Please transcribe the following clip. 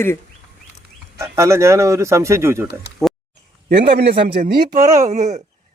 അല്ല, ഞാൻ ഒരു സംശയം ചോദിച്ചോട്ടെ? എന്താ പിന്നെ സംശയം? നീ പറ ഒന്ന്.